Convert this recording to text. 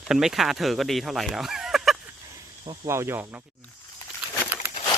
ฉันไม่ฆ่าเธอก็ดีเท่าไหร่แล้ว โอ้เว้าหยอกเนาะพี่